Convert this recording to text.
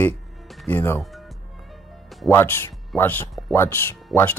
You know, watch the